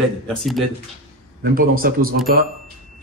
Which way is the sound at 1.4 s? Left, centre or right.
Right.